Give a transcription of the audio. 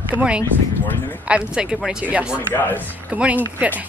Good morning. You say good morning to me? I'm saying good morning to you, yes. Good morning, guys. Good morning. Good.